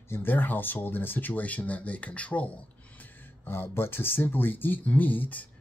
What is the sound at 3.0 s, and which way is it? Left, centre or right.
Speech, left.